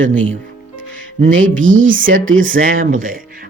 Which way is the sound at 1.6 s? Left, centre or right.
Right.